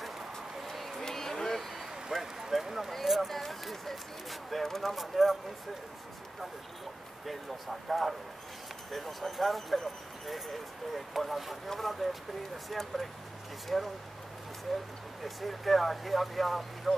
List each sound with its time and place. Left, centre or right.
0.7 s a sound: centre
4.6 s speech: centre
7.2 s speech: centre
15.2 s speech: centre